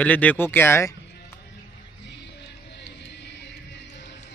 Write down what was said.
पहले देखो क्या है।